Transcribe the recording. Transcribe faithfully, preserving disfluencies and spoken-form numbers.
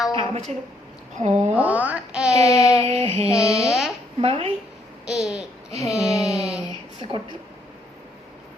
อ่าไม่ใช่ลูกหอ หอแอ เอเห เห ไม้ เอก เห สะกด